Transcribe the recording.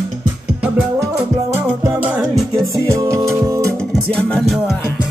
Ablawa, ablawa, ɔ taman like fi o. Diamant noir.